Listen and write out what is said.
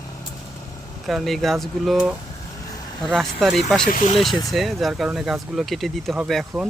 কারণ এই গাছগুলো রাস্তার এই পাশে চলে এসেছে, যার কারণে গাছগুলো কেটে দিতে হবে এখন।